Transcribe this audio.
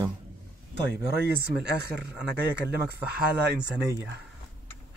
طيب يا ريس، من الآخر أنا جاي اكلمك في حاله انسانيه.